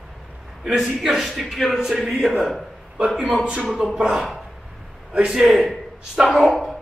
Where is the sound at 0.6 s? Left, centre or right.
Centre.